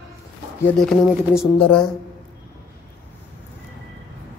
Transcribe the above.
ये देखने में कितनी सुंदर है।